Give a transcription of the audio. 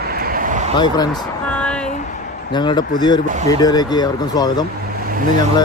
Hi friends, hi. ഞങ്ങളുടെ പുതിയൊരു വീഡിയോയിലേക്ക് ഏവർക്കും സ്വാഗതം. ഇന്ന് ഞങ്ങൾ